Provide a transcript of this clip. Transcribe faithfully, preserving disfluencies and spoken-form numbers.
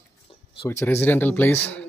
So it's a residential place.